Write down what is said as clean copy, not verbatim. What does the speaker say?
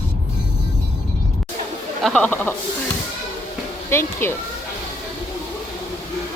Thank you.